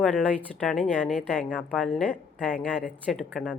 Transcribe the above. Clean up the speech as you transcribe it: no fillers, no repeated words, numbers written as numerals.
വെള്ളം ഒഴിച്ചിട്ടാണ് ഞാൻ തേങ്ങാപ്പാലിന് തേങ്ങ അരച്ചെടുക്കണത്.